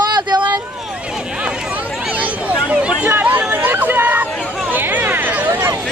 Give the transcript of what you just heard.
Ball, Dylan. Good job, Dylan. Good job. Yeah.